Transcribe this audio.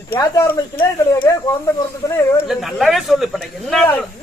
பேச ஆரம்பிக்கல. இதுல ஏதோ குழந்தை பிறந்ததுல ஏதோ இல்ல, நல்லாவே சொல்லு. இப்ப நான் என்ன?